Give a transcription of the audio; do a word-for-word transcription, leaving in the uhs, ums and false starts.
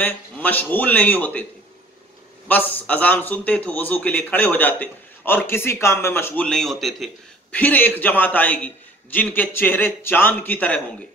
मशगूल नहीं होते थे, बस अजान सुनते थे, वजू के लिए खड़े हो जाते और किसी काम में मशगूल नहीं होते थे। फिर एक जमात आएगी जिनके चेहरे चांद की तरह होंगे।